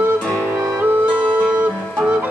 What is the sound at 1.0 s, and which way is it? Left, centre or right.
Music, left.